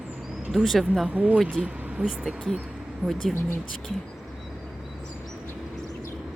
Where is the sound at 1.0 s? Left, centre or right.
Right.